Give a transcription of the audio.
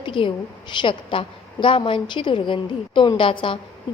घेऊ शकता. घामांची दुर्गंधी, तोंडाचा.